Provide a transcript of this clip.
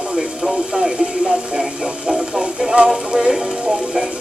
Froze he like Daniel, smoking all the way. Old.